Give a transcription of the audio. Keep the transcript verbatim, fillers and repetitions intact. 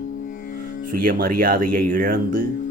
சுயமரியாதையை இழந்து.